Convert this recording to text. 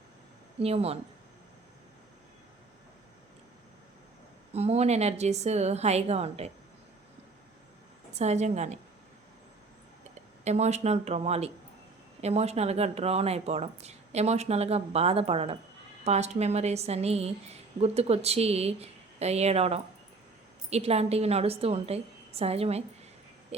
New moon, moon energies హైగా ఉంటాయి సహజంగానే. ఎమోషనల్ ట్రొమాలి, ఎమోషనల్గా డ్రౌన్ అయిపోవడం, ఎమోషనల్గా బాధపడడం, పాస్ట్ మెమరీస్ అని గుర్తుకొచ్చి ఏడవడం, ఇట్లాంటివి నడుస్తూ ఉంటాయి సహజమే.